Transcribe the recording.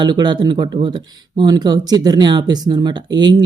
వాళ్ళు కూడా అతన్ని కొట్టబోతారు. మౌనిక వచ్చి ఇద్దరిని ఆపేస్తుంది అనమాట. ఏం